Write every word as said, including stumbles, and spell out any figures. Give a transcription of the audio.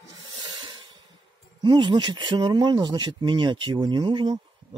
Ну, значит, все нормально, значит, менять его не нужно.